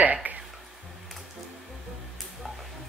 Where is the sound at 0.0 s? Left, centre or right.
Right.